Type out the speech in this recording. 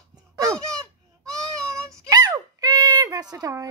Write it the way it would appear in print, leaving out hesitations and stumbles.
Oh god! Oh, I'm scared! And that's the time.